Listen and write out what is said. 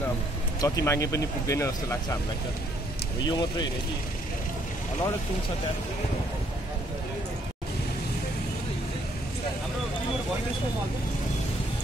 जति मागे पनि पुग्दैन जस्तो लाग्छ हामीलाई त। अब यो मात्रै होइन कि lot of things छ त्यहाँ।